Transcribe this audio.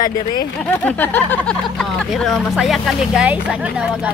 Dire. Oh, pero masaya kami, guys, sa ginawa.